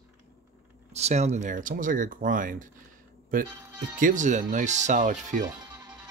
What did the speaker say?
Sound in there. It's almost like a grind, but it gives it a nice solid feel.